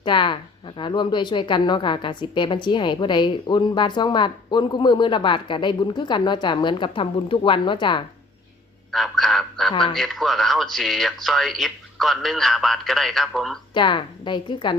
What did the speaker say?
จ้า ค่ะ ร่วมด้วยช่วยกันเนาะค่ะ ก็สิแปะบัญชีให้ ผู้ใดโอนบาท 2 บาท โอนคู่มื้อมื้อละบาทก็ได้บุญคือกันเนาะจ้า เหมือนกับทำบุญทุกวันเนาะจ้า ครับ ครับ ครับ ค่ะ เพิ่นเฮ็ดครัวก็เฮาสิอยากซอยอิฐก้อนหนึ่ง 5 บาทก็ได้ครับผม จ้า ได้คือกัน